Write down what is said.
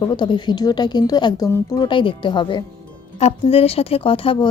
করবো, তবে ভিডিওটা কিন্তু একদম পুরোটাই দেখতে হবে। আপনাদের সাথে কথা।